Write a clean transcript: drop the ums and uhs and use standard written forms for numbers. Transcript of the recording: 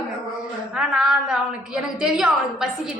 ஆனால் நான் அந்த அவனுக்கு எனக்கு தெரியும் அவனுக்கு பசிக்குது.